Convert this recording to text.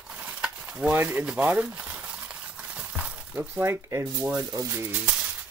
One in the bottom, looks like, and one on the